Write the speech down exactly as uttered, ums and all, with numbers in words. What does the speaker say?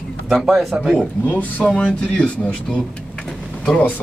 В Домбае самое... Боб, ну самое интересное, что трасса.